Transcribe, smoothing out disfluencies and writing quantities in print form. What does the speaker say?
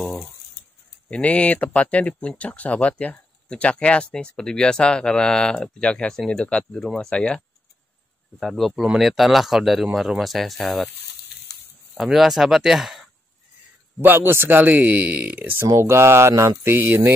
Ini tepatnya di puncak sahabat ya. Puncak Heas nih seperti biasa, karena Puncak Heas ini dekat di rumah saya. Sekitar 20 menitan lah kalau dari rumah-rumah saya sahabat. Alhamdulillah sahabat ya. Bagus sekali. Semoga nanti ini